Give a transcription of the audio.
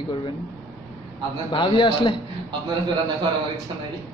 করবেন? ভাবি আসলে আপনারা তো রান্না করার আমার ইচ্ছা নাই।